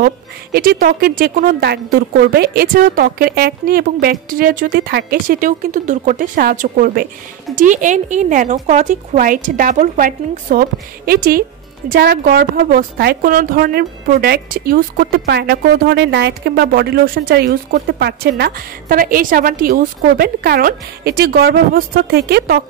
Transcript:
এটি ত্বকের যে কোনো দাগ দূর করবে। এছাড়াও ত্বকের অ্যাকনি এবং ব্যাকটেরিয়া যদি থাকে সেটাও কিন্তু দূর করতে সাহায্য করবে। DNE nano kojic white double whitening soap, এটি যারা গর্ভাবস্থায় কোনো ধরনের প্রোডাক্ট ইউজ করতে পারে না, কোনো ধরনের নাইট ক্রিম বা বডি লোশন যারা ইউজ করতে পারছেন না, তারা এই সাবানটি ইউজ করবেন, কারণ এটি গর্ভাবস্থা থেকে ত্বক